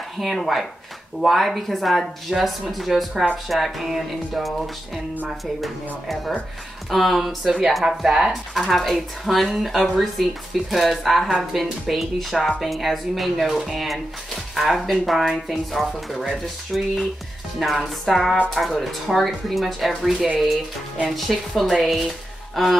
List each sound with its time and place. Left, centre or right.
0.2 s speech: centre
20.0 s speech: centre
21.1 s speech: centre